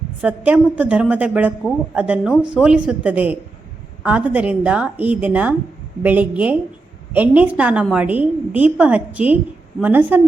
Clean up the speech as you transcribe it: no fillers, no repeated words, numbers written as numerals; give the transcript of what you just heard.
ಸತ್ಯ ಮತ್ತು ಧರ್ಮದ ಬೆಳಕು ಅದನ್ನು ಸೋಲಿಸುತ್ತದೆ. ಆದುದರಿಂದ ಈ ದಿನ ಬೆಳಿಗ್ಗೆ ಎಣ್ಣೆ ಸ್ನಾನ ಮಾಡಿ, ದೀಪ ಹಚ್ಚಿ ಮನಸ್ಸನ್ನು.